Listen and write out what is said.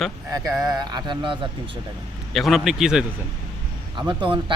58,300 টাকা। এখন আপনি কি চাইতেছেন? আমার তো।